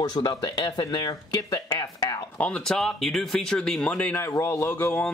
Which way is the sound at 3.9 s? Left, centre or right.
Left.